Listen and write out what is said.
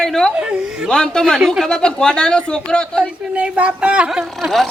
એનો? નામ તો મને ખબર, પણ ગોડાનો છોકરો હતો. કશું નહીં બાપા.